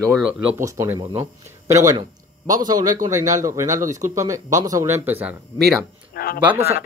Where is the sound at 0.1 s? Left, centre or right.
Centre.